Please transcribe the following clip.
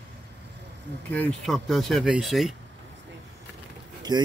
Okay, this truck does have AC. Okay,